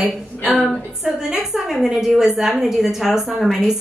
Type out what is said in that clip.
So the next song I'm going to do is I'm going to do the title song of my new